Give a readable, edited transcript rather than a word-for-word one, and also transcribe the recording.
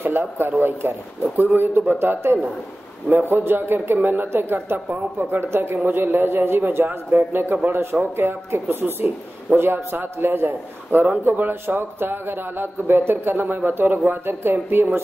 खिलाफ कार्रवाई करें। तो कोई मुझे तो बताते ना, मैं खुद जाकर के मेहनतें करता, पाँव पकड़ता कि मुझे ले जाए जी, मैं जहाज बैठने का बड़ा शौक है आपके खसूसी, मुझे आप साथ ले जाएं। और उनको बड़ा शौक था अगर हालात को बेहतर करना, मैं बतौर ग्वादर का MP।